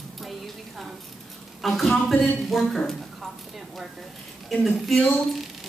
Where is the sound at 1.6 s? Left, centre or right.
Centre.